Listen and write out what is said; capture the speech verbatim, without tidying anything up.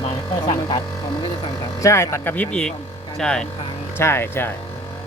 มันก็สั่งตัด คอมมันก็จะสั่งตัด ใช่ตัดกระพริบอีก ใช่ ใช่ใช่